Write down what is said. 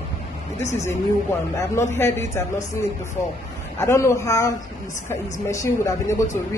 This is a new one. I've not heard it, I've not seen it before. I don't know how his machine would have been able to read.